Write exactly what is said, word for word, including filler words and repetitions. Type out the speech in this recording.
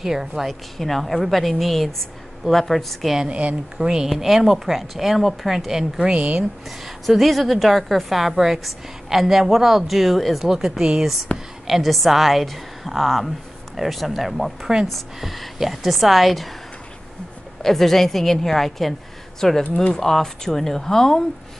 Here, like, you know, everybody needs leopard skin in green, animal print, animal print in green. So these are the darker fabrics. And then what I'll do is look at these and decide, um, there's some there are more prints. Yeah, decide if there's anything in here I can sort of move off to a new home.